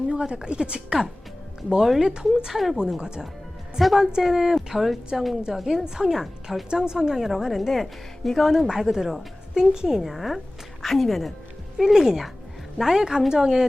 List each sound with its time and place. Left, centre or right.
0.1 s a woman's voice: right
1.8 s a woman's voice: centre
2.5 s speech: centre
3.8 s a woman's voice: centre
6.7 s a woman's voice: centre
7.2 s a woman's voice: centre
8.6 s a woman's voice: centre
11.8 s a woman's voice: centre